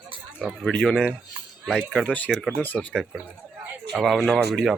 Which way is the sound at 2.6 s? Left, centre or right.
Left.